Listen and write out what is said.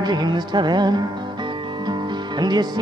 Dreams to them. And you see.